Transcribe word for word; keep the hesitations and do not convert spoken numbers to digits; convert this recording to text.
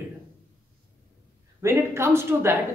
When it comes to that,